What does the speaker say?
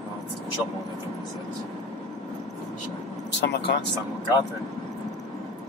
В чому вони там їздять? Ще? Самокат. Самокати.